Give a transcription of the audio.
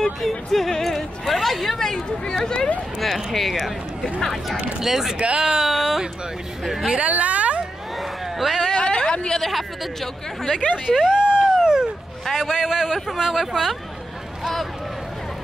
Fucking dead. What about you, man? You took yours already? No, here you go. Let's go. Mírala. Wait, wait, wait. I'm the other half of the Joker. Look at you. All right, wait, wait, where from? Where from?